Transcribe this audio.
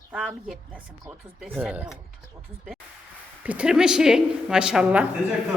Daha mı yetmesin ki 35 sene oldu. 35. Bitirmişsin maşallah.